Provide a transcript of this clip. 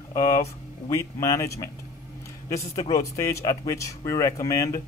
of wheat management. This is the growth stage at which we recommend